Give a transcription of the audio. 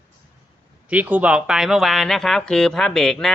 ที่ครูบอกไปเมื่อวานนะครับ คือผ้าเบรกหน้า